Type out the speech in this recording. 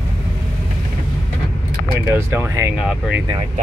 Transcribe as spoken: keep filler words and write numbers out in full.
Windows don't hang up or anything like that.